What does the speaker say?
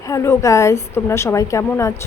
Hello guys, তোমরা সবাই কেমন আছো?